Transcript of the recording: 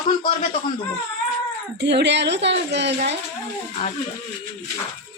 যখন করবে তখন দেবো। ঢেউড়ে আলু তার গায়ে। আচ্ছা।